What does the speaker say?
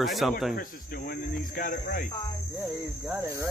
Or I know what something. Chris is doing, and he's got it right. Yeah, he's got it right.